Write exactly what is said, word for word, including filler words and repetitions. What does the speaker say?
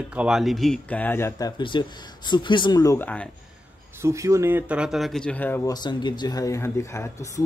कव्वाली भी गाया जाता है। फिर से सूफिज्म लोग आए, सूफियों ने तरह तरह के जो है वो संगीत जो है यहाँ दिखाया। तो।